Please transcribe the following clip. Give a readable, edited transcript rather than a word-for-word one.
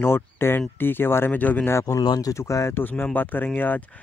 Note 10T के बारे में, जो अभी नया फ़ोन लॉन्च हो चुका है। तो उसमें हम बात करेंगे आज।